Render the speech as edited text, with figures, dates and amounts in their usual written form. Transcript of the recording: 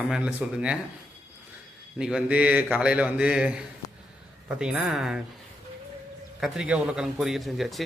கமெண்டில் சொல்லுங்கள். இன்றைக்கி வந்து காலையில் வந்து பார்த்திங்கன்னா கத்திரிக்காய் உருளைக்கிழங்கு பொரியல் செஞ்சாச்சு.